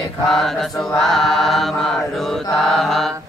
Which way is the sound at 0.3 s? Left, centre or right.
Centre.